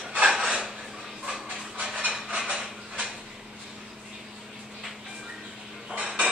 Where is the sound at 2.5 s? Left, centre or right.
Centre.